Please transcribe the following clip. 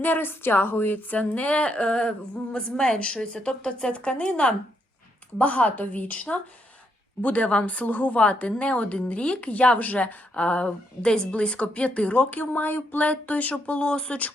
Не розтягується, не зменшується. Тобто ця тканина багатовічна, буде вам слугувати не один рік. Я вже десь близько 5 років маю плед той, що полосочку.